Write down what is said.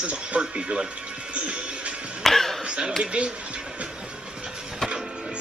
Is a heartbeat. You're like, is that a big deal?